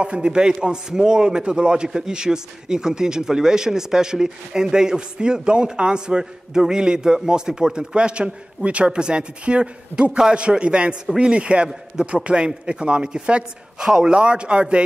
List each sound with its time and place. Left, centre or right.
0.0 s a man's voice: right